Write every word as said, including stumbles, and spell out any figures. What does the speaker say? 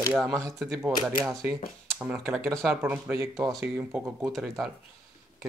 Además, este tipo de baterías así, a menos que la quieras usar por un proyecto así un poco cutre y tal, que